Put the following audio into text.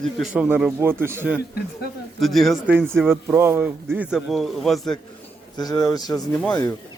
Пішов на роботу ще, тоді гостинців відправив. Дивіться, бо у вас як. Це ж я ось зараз знімаю.